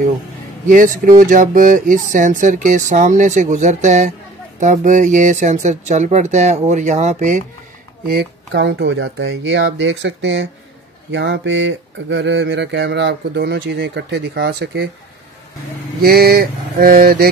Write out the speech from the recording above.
ये स्क्रू जब इस सेंसर के सामने से गुजरता है तब ये सेंसर चल पड़ता है और यहाँ पे एक काउंट हो जाता है। ये आप देख सकते हैं। यहाँ पे अगर मेरा कैमरा आपको दोनों चीज़ें इकट्ठे दिखा सके, ये।